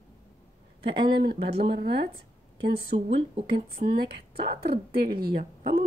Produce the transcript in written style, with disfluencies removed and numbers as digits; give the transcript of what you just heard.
فأنا من بعض المرات كنسول وكنتسناك حتى تردي عليا.